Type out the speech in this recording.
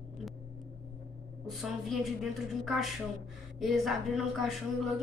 O som vinha de dentro de um caixão. Eles abriram o caixão e logo